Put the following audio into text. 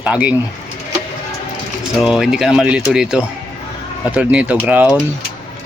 Tagging. So hindi ka na malilito dito. Katulad nito, ground.